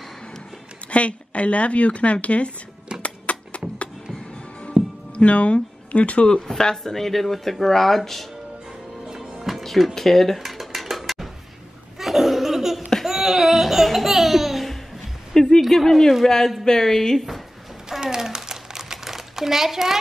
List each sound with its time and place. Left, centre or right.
0.8 s speech: left
3.0 s a sound: left
4.7 s music: right
5.1 s speech: left
6.6 s speech: centre
9.0 s music: centre
9.6 s music: centre
9.9 s dishes: centre
12.0 s laughter: centre
15.3 s a sound: centre
15.7 s speech: centre
17.8 s crumpling: centre